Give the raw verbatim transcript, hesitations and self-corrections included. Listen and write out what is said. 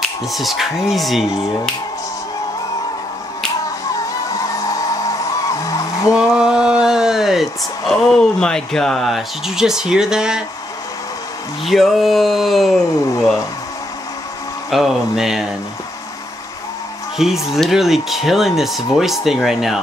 This is crazy. What? Oh my gosh. Did you just hear that? Yo. Oh man. He's literally killing this voice thing right now.